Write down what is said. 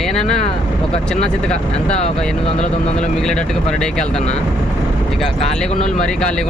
నేనన్నా ఒక చిన్న చిత్తగా ఎంత ఒక 800-900 మిగిలేటట్టుగా పర్ డేకి వెళ్తున్నా. ఇక ఖాళీగా ఉన్న వాళ్ళు మరీ ఖాళీగా.